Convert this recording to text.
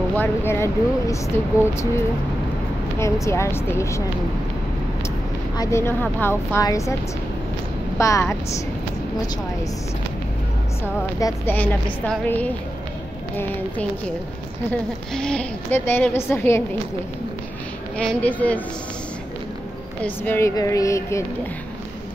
What we're gonna do is to go to MTR station. I don't know how far is it, but no choice. So that's the end of the story, and thank you. That's the end of the story, and thank you. And this is very, very good.